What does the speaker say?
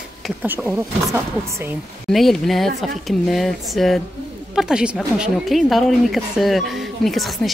13 اورو 95. هنايا البنات صافي كملت، بارطاجيت معكم شنو كاين. ضروري ملي كتخصني.